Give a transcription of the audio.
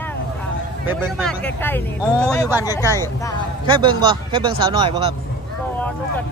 ไปเบิ่ง ไปเบิ่ง ใกล้ๆ นี่ อ๋อ อยู่บ้านใกล้ๆ จ้า เคยเบิ่งบ่ เคยเบิ่งสาวน้อยบ่ครับ บ่ หนูก็